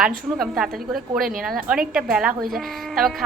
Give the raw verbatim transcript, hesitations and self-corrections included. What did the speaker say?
গান শুনুক, আমি তাড়াতাড়ি করে করে নিই, নাহলে অনেকটা বেলা হয়ে যায়। তারপর।